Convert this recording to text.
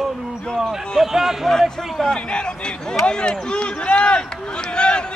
Dobre, kľud, hraj!